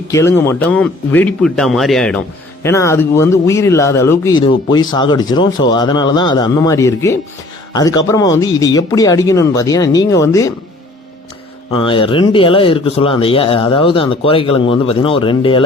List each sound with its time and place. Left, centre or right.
0.1 s speech: centre
11.8 s speech: centre